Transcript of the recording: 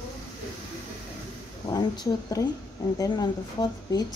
1, 2, 3, and then on the fourth bead.